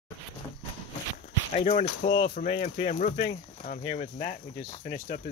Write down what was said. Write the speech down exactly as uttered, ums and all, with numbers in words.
How you doing? It's Paul from A M P M Roofing. I'm here with Matt. We just finished up his